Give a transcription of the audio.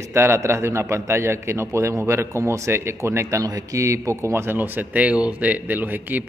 Estar atrás de una pantalla que no podemos ver cómo se conectan los equipos, cómo hacen los seteos de los equipos.